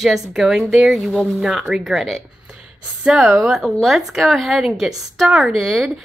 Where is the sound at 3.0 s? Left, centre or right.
Centre.